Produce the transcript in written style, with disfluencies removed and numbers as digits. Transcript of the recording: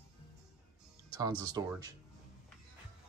Tons of storage.